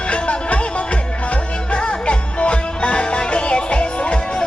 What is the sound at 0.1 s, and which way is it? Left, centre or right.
Music, left.